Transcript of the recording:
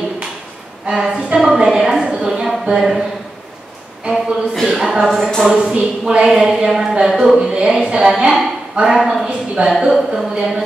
Sistem pembelajaran sebetulnya berevolusi atau berevolusi mulai dari zaman batu gitu ya, istilahnya orang menulis di batu, kemudian.